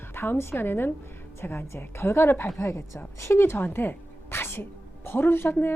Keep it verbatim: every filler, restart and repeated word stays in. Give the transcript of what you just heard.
다음 시간에는 제가 이제 결과를 발표해야겠죠. 신이 저한테 다시 벌을 주셨네요.